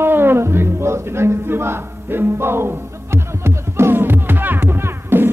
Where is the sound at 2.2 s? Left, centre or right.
Right.